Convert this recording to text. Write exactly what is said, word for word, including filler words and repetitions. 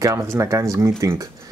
Άμα θες να κάνεις meeting.